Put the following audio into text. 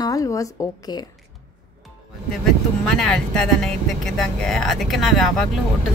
All was okay. Divith ತುಂಬಾ ಅಳ್ತಾ ಇದ್ದಾನೆ ಇದ್ದಕ್ಕಿದ್ದಂಗೆ. ಅದಕ್ಕೆ ನಾವು ಯಾವಾಗಲೂ ಹೋಟೆಲ್.